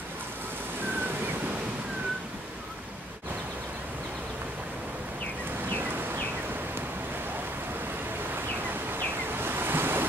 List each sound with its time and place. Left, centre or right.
9.4 s waves: right